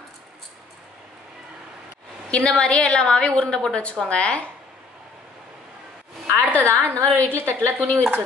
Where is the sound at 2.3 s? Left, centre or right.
Left.